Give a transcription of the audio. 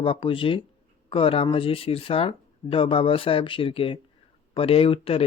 बापूजी, क. रामजी सिरसाळ, ड. बाबासाहेब शिर्के. पर्यायी उत्तरे.